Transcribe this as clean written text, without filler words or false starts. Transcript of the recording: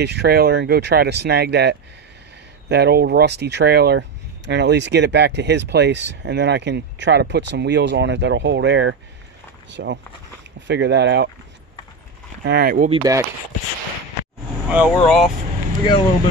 Trailer and go try to snag that old rusty trailer and at least get it back to his place, and then I can try to put some wheels on it that'll hold air. So I'll figure that out. All right, we'll be back. Well, we're off. We got a little bit